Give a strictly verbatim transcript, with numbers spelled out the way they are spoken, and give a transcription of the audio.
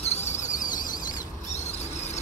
(no speech)